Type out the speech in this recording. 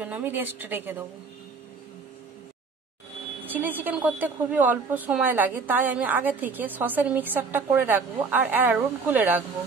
জন্য আমি রেস্ট রেখে দেবো। চিলি চিকেন করতে খুবই অল্প সময় লাগে, তাই আমি আগে থেকে সসের মিক্সারটা করে রাখবো আর অ্যারারুট গুলে রাখবো।